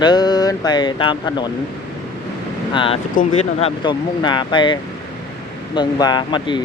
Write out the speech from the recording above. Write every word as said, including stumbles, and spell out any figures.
เดินไปตามถนน อ่าสุขุมวิทนะท่านผู้ชมมุ่งหน้าไป เมืองว่ามาจี.